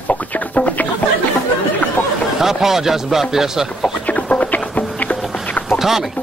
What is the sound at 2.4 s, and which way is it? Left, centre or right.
Speech, centre.